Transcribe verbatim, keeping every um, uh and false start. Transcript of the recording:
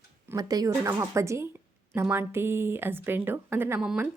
ಮತ್ತು ಇವರು ನಮ್ಮ ಅಪ್ಪಾಜಿ, ನಮ್ಮ ಆಂಟಿ ಹಸ್ಬೆಂಡು, ಅಂದರೆ ನಮ್ಮಮ್ಮನ.